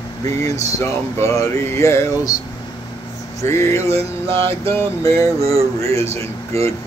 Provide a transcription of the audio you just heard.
Being somebody else, feeling like the mirror isn't good.